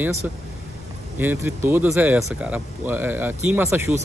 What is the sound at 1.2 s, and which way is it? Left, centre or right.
Speech, centre.